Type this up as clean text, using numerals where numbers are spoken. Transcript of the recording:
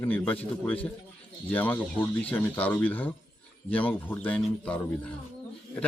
নির্বাচিত করেছে, যে আমাকে ভোট দিয়েছে আমি তারও বিধায়ক, যে আমাকে ভোট দেয়নি আমি তারও বিধায়ক। এটা।